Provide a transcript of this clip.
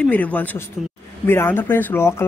మీరు ఇవ్వాల్సి వస్తుంది. మీరు ఆంధ్రప్రదేశ్ లోకల్.